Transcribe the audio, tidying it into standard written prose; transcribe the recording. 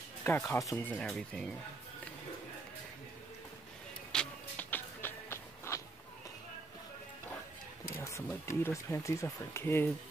Got costumes and everything. Yeah, some Adidas pants. These are for kids.